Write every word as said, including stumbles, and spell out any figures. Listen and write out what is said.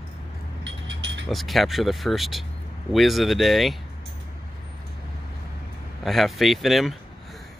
Let's capture the first whiz of the day. I have faith in him.